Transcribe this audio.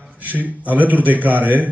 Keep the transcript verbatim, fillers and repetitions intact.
Și alături de care